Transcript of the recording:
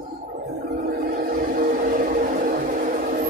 (no speech)